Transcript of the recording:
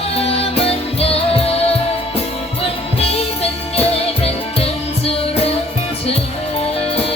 มานานวันนี้เป็นไงเป็นกันจะรักเธอ